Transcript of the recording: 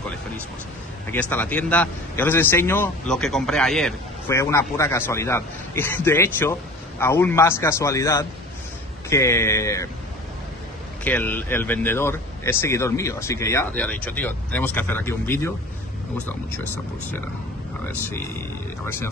Coleccionismos. Aquí está la tienda. Yo les enseño lo que compré ayer. Fue una pura casualidad. Y de hecho, aún más casualidad que el vendedor es seguidor mío. Así que ya le he dicho, tío, tenemos que hacer aquí un vídeo. Me gusta mucho esa pulsera. A ver si.